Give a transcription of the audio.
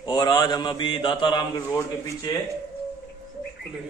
और आज हम अभी दाता रामगढ़ रोड के पीछे।